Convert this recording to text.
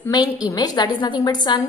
Main image, that is nothing but sun.